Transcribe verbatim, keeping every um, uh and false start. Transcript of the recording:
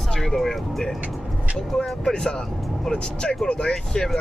柔道やって。僕はやっぱりさ、俺ちっちゃい頃打撃系部だ。